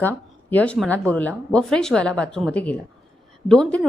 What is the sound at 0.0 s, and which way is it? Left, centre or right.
A woman's voice, centre.